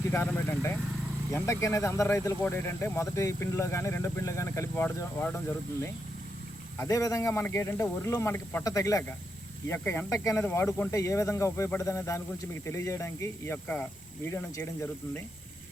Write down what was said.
కారణం ఏంటంటే ఎంటెక్ అనేది అందరు రైతులు కూడా ఏంటంటే మొదటి పిండిలో కానీ రెండో పిండిలో కానీ కలిపి వాడడం జరుగుతుంది. అదేవిధంగా మనకి ఏంటంటే వరిలో మనకి పొట్ట తగిలాక ఈ యొక్క ఎంటెక్ అనేది వాడుకుంటే ఏ విధంగా ఉపయోగపడుతుంది అనే దాని గురించి మీకు తెలియజేయడానికి ఈ యొక్క వీడియోను చేయడం జరుగుతుంది.